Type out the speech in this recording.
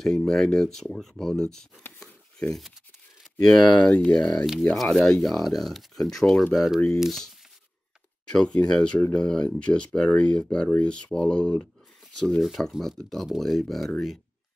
Contain magnets or components. Okay. Yeah, yada, yada. Controller batteries. Choking hazard, not ingest battery if battery is swallowed. So they're talking about the double A battery.